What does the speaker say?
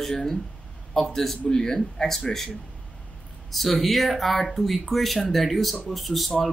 Of this Boolean expression. So here are two equations that you're supposed to solve.